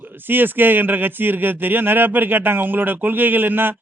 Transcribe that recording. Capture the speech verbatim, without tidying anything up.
CSK என்ற கட்சி இருக்கிறது தெரியும். நிறையா பேர் கேட்டாங்க, உங்களோட கொள்கைகள் என்ன?